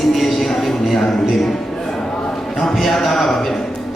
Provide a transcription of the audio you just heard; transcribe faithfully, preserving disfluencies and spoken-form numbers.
နေရှင်အတိကိုနေရာယူလိမ့်မယ်နော်ဘုရားသားကဘာဖြစ်လဲ။